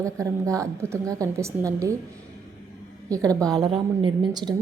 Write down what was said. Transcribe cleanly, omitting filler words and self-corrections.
ఆహ్లాదకరంగా అద్భుతంగా కనిపిస్తుందండి. ఇక్కడ బాలరాముని నిర్మించడం.